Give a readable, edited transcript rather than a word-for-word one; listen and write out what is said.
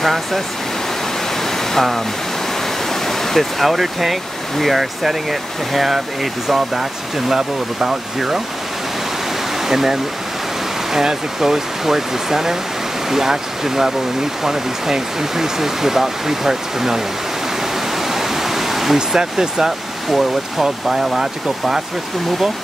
Process. This outer tank, we are setting it to have a dissolved oxygen level of about 0. And then as it goes towards the center, the oxygen level in each one of these tanks increases to about 3 parts per million. We set this up for what's called biological phosphorus removal.